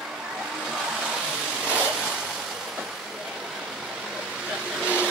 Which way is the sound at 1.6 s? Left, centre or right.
Centre.